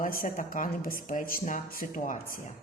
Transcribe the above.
така небезпечна ситуація.